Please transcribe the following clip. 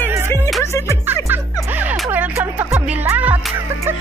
Senior citizen. Welcome to Kabilat.